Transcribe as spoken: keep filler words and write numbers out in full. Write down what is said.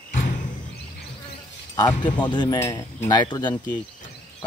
आपके पौधे में नाइट्रोजन की।